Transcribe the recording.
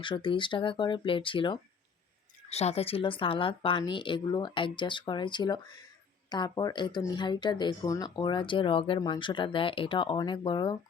130 টাকা করে প্লেট ছিল। সাথে ছিল সালাদ, পানি, এগুলো অ্যাডজাস্ট করাই ছিল। তারপর এই তো নিহারিটা দেখুন, ওরা যে রগের মাংসটা দেয় এটা অনেক বড়।